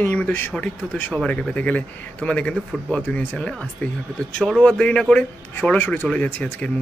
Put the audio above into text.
নিয়মিত সঠিক তথ্য সবার আগে পেতে গেলে তোমাদের কিন্তু ফুটবল দুনিয়া চ্যানেলে আসতেই হবে। তো চলো আর দেরি না করে সরাসরি চলে যাচ্ছি আজকের।